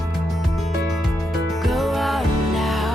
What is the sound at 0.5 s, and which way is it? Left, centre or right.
Music, centre.